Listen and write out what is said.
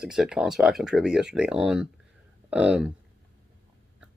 Like I said, Collins Facts on Trivia yesterday on.